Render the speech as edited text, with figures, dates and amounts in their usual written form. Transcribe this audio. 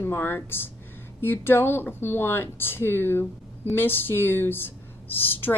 Marks, you don't want to misuse straight.